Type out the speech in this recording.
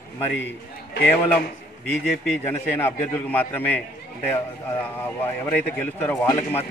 మరి కేవలం బీజేపీ జనసేన అభ్యర్థులకు మాత్రమే, అంటే ఎవరైతే గెలుస్తారో వాళ్ళకి మాత్రమే.